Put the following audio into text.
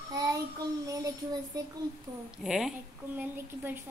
É a encomenda que você comprou. É? É a encomenda que pode.